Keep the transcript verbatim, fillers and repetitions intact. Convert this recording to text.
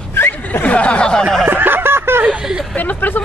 Que nos presuma.